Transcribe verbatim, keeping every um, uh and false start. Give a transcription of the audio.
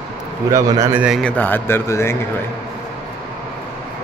पूरा बनाने जाएंगे तो हाथ दर्द हो जाएंगे भाई।